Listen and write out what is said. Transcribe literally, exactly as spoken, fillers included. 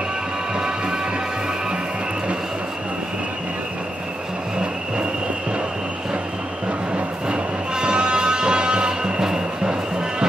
(no speech)